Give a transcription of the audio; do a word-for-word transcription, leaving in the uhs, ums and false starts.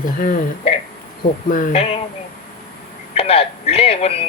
กับห้า หกมา อืม ขนาดเลขมัน